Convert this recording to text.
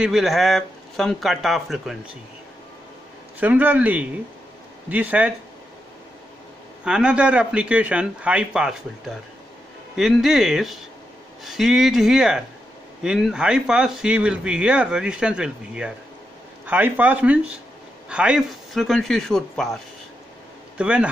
Will have some cutoff frequency. Similarly, this has another application, high pass filter. In this, C is here. In high pass, C will be here, resistance will be here. High pass means high frequency should pass. So when